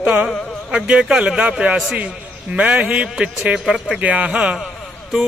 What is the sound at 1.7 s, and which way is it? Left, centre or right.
Speech, centre.